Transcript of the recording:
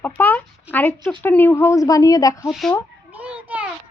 পাপা, আরেকটু একটা new house বানিয়ে দেখাও তো।